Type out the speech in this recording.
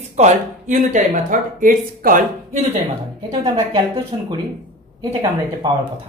It's called unitary method. It's called unitary method. এটা যদি আমরা ক্যালকুলেশন করি, এটাকে আমরা এটা পাওয়ার কথা।